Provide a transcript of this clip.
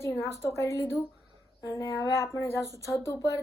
નાસ્તો કરી લીધું અને હવે આપણે જાશું છત ઉપર.